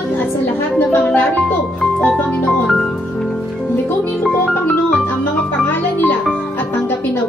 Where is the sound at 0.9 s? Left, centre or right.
Left.